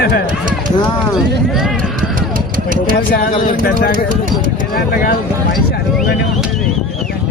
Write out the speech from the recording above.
దాంట్లో కాదు, మనిషి అరుపుగానే ఉంటుంది.